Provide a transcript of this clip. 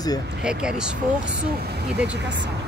Requer esforço e dedicação.